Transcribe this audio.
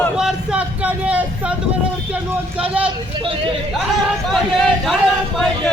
वारसा हक्काने सातबारावरच्या नोंद झाल्याच पाहिजे.